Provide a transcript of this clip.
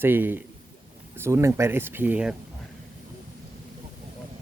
4018 SP ครับ